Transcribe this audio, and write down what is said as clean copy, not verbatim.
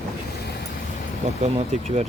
Bakalım bana tepki verecek.